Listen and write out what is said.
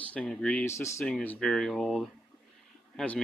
This thing agrees. This thing is very old. Hasn't